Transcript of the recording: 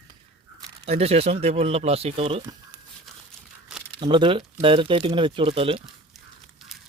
അതിന്റെ ശേഷം ഇതേപോലുള്ള പ്ലാസ്റ്റിക് കവർ നമ്മളിത് ഡയറക്റ്റായിട്ട് ഇങ്ങനെ വെച്ച് കൊടുത്താൽ.